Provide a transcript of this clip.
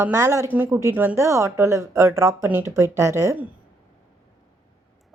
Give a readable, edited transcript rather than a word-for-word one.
மேலே வரைக்குமே கூட்டிகிட்டு வந்து ஆட்டோவில் ட்ராப் பண்ணிட்டு போயிட்டாரு.